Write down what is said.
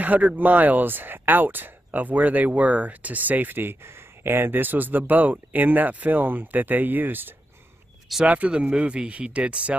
100 miles out of where they were to safety. And this was the boat in that film that they used. So after the movie, he did sell.